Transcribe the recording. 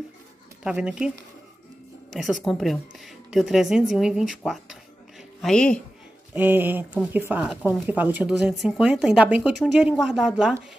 Tá vendo aqui? Essas comprei, ó. Deu 301,24. Aí, como que fala? Eu tinha 250. Ainda bem que eu tinha um dinheirinho guardado lá.